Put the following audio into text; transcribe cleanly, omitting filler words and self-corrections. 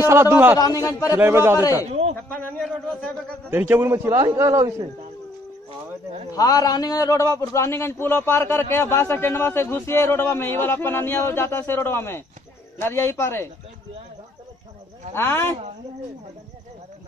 साला दू हाथ रानीगंज पर चिल्लाए बजा देता। तेरी क्या बोल में चिल्ला ही कहला इसे। हाँ, रानीगंज रोडवा, रानीगंज पुलवा पार करके बस स्टैंडवा से घुसिए रोडवा में, ये वाला पननिया जाता से रोडवा में नदिया ही पारे। हाँ।